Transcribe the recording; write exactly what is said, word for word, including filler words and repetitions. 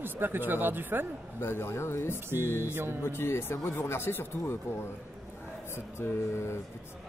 Bah, J'espère que tu vas avoir du fun. Bah de rien, oui, c'est c'est Puis on- moi qui, c'est à moi de vous remercier surtout euh, pour euh, cette euh, petite.